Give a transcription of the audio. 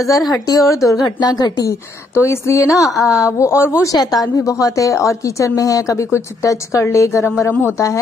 नजर हटी और दुर्घटना घटी। तो इसलिए ना वो, और वो शैतान भी बहुत है और किचन में है, कभी कुछ टच कर ले, गरम वरम होता है।